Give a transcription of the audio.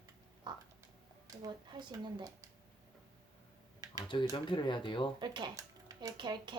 아, 이거 할 수 있는데. 아, 저기 점프를 해야 돼요? 이렇게 이렇게 이렇게.